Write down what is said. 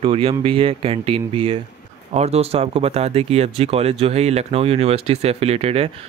Auditorium भी है, canteen भी है। और दोस्तों आपको बता दें कि FG college जो है ये लखनऊ यूनिवर्सिटी से एफिलिएटेड है।